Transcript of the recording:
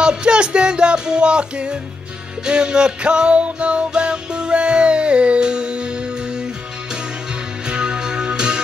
I'll just end up walking in the cold November rain.